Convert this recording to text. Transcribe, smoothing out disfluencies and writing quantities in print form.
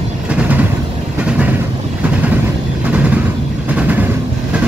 (no speech)